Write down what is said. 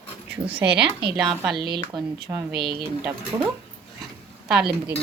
చూసారా, ఇలా పల్లీలు కొంచెం వేగినప్పుడు తాలింపు గింజలు.